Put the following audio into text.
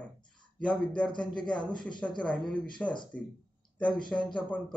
या विद्यार्थ्यांचे काही अनुशिष्याचे राहिलेले विषय असतील त्या विषयांच्या पण.